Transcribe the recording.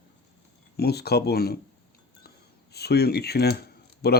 Muz kabuğunu suyun içine.